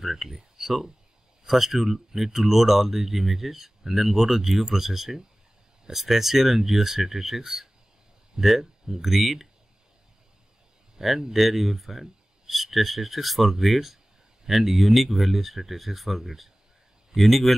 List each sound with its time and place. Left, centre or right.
0.0 s speech: centre
11.0 s speech: centre